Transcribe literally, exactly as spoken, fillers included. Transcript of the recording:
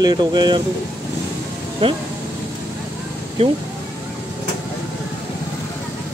Late हो गया यार तू, हैं? क्यों?